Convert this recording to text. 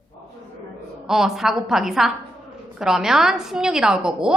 4 곱하기 4. 그러면 16이 나올 거고.